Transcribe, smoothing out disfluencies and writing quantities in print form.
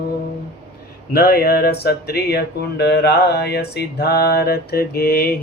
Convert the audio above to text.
નયર સત્રિય કુંડરાય Siddharth.